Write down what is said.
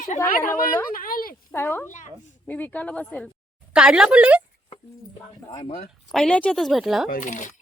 काय हो, मी विकायला बसेल. काढला पण लगेच पहिल्या ह्याच्यातच भेटला.